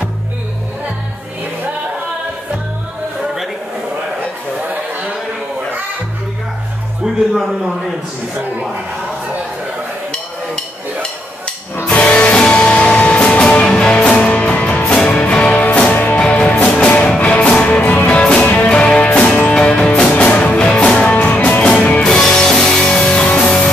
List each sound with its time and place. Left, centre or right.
10.1 s a sound: centre
11.9 s music: left
16.2 s music: left
17.6 s music: left
21.1 s music: left
21.6 s music: centre